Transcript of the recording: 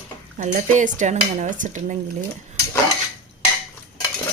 നല്ല ടേസ്റ്റാണ് ഇങ്ങനെ വെച്ചിട്ടുണ്ടെങ്കിൽ.